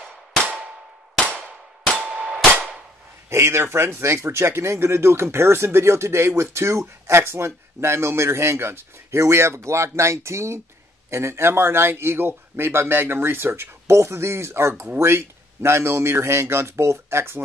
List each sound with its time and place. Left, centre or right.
2.0 s clang: centre
3.3 s a man's voice: right